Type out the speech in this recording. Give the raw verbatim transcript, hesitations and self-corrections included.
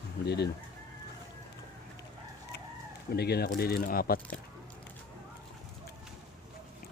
Hindi din. Binigyan ako din ng apat.